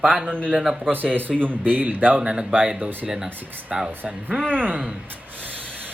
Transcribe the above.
Paano nila na proseso yung bail daw na nagbayad daw sila ng 6,000?